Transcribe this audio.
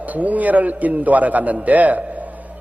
부흥회를 인도하러 갔는데.